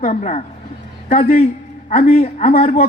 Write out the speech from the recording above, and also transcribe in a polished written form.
না। কাজেই আমি আমার।